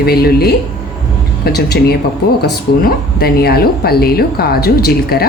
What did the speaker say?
వెల్లుల్లి, కొంచెం శనగపప్పు ఒక స్పూను, ధనియాలు, పల్లీలు, కాజు, జీలకర్ర.